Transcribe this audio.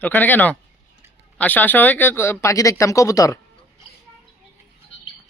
ওখানে কেন? আসো আসো, ওই পাখি দেখতাম, কবুতর।